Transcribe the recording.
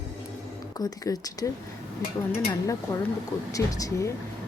கொதிக்க வச்சுட்டு இப்போ வந்து நல்லா குழம்பு கொதிச்சிடுச்சு.